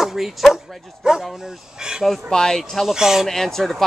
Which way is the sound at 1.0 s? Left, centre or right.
Centre.